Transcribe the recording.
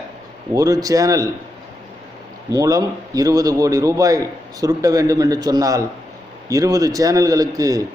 ஒரு சேனல் மூலம் 20 கோடி ரூபாய் சுருட்ட வேண்டும் என்று சொன்னால் 20 சேனல்களுக்கு.